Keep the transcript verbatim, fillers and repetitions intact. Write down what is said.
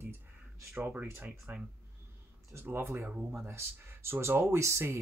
Strawberry type thing. Just lovely aroma, this. So as I always say,